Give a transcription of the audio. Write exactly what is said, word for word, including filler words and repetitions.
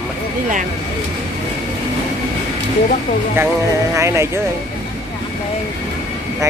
Đi làm. Chưa bắt tôi cân hai này chứ. Hai.